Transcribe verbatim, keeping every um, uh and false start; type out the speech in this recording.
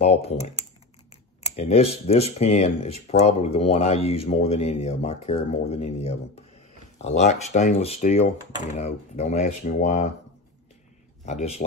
Ballpoint. And this, this pen is probably the one I use more than any of them. I carry more than any of them. I like stainless steel. You know, don't ask me why. I just